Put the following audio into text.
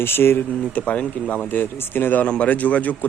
এসে নিতে পারেন কিংবা আমাদের স্ক্রিনে দেওয়া নাম্বারে যোগাযোগ।